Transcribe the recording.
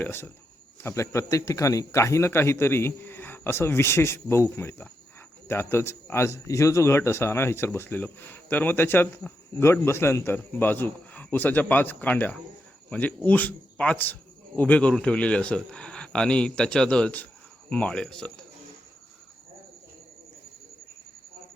असत. आपल्या प्रत्येक ठिकाणी काही ना काहीतरी असं विशेष बघूक मिळता. त्यातच आज ह्यो जो घट असा ना हैसर बसलेलो, तर मग त्याच्यात घट बसल्यानंतर बाजूक ऊसाच्या 5 कांड्या म्हणजे ऊस 5 उभे करून ठेवलेले असत आणि त्याच्यातच माळे असत.